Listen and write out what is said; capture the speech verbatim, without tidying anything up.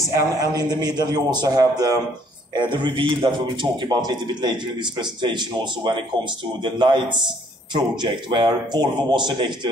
And, and in the middle, you also have the, uh, the reveal that we will talk about a little bit later in this presentation also when it comes to the lights project, where Volvo was selected.